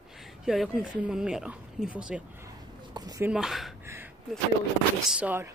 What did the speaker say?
Ja, jag kommer filma mera. Ni får se. Jag kommer filma. Men förlåt, jag missar.